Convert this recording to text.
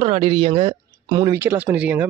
Run ஆடி இருக்காங்க, 3 wicket loss பண்ணியிருக்காங்க.